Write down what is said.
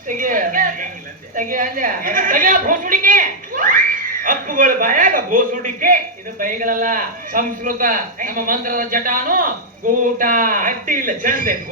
ತೆಗಿ ತೆಗಿ ಅಂದೆ, ತೆಗಿಯ ಭೋಸುಡಿಕೆ. ಅಪ್ಪುಗಳ ಬಾಯಾಗ ಬೋಸುಡಿಕೆ. ಇದು ಬೈಗಳಲ್ಲ, ಸಂಸ್ಕೃತ. ನಮ್ಮ ಮಂತ್ರದ ಜಟಾನು ಗೂಟ. ಅಡ್ಡಿ ಇಲ್ಲ, ಚಂದ.